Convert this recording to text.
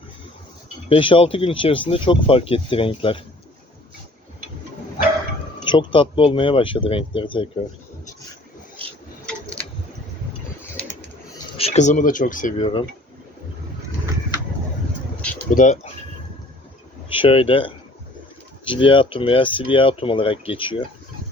5-6 gün içerisinde çok fark etti renkler. Çok tatlı olmaya başladı renkleri tekrar. Şu kızımı da çok seviyorum. Bu da şöyle Ciliatum veya Ciliatum olarak geçiyor.